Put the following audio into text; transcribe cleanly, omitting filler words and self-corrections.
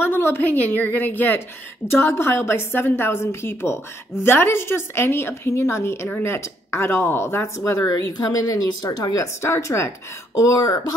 One little opinion, you're going to get dogpiled by 7,000 people. That is just any opinion on the internet at all. That's whether you come in and you start talking about Star Trek or